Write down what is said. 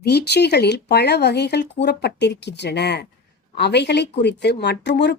தீட்சைகளில் பல வகைகள் கூறப்பட்டிருக்கின்றன. அவைகளைக் குறித்து மற்றுமொரு